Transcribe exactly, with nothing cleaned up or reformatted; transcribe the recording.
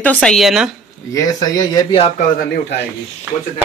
तो सही है ना? ये सही है, ये भी आपका वजन नहीं उठाएगी कुछ।